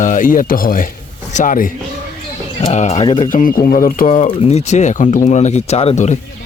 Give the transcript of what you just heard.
ইয়াতে হয় চারে। আগে দেখতাম কুমড়া ধরতো নিচে, এখন তো কুমড়া নাকি চারে ধরে।